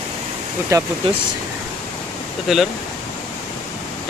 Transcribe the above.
Udah putus, sedulur.